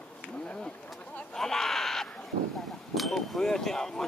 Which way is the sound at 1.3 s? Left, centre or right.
Centre.